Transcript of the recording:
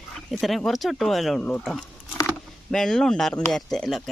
ഇത്രയും കുറച്ചൊട്ട് പോലെ ഉള്ളൂ കേട്ടോ. വെള്ളം ഉണ്ടായിരുന്നു ചിരട്ടയിലൊക്കെ.